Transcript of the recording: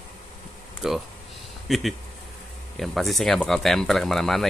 Tuh. Yang pasti saya nggak bakal tempel kemana-mana.